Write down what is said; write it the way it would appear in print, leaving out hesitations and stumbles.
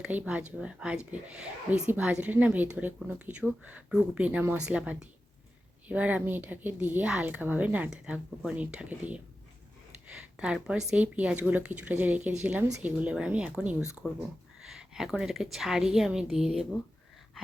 হালকাই ভাজবে, বেশি ভাজলে না ভেতরে কোনো কিছু ঢুকবে না মশলাপাতি। এবার আমি এটাকে দিয়ে হালকাভাবে নাড়তে থাকবো পনিরটাকে দিয়ে। তারপর সেই পেঁয়াজগুলো কিছুটা যে রেখে দিয়েছিলাম সেগুলো এবার আমি এখন ইউজ করব। এখন এটাকে ছাড়িয়ে আমি দিয়ে দেবো।